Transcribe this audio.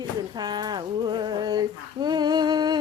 ที่อื่นค่ะเว้ยเว้ย